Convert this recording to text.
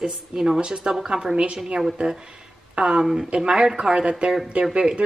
You know, it's just double confirmation here with the admired card that they're